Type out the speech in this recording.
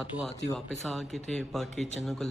तो आती वापस आ गए थे। बाकी चैनल को।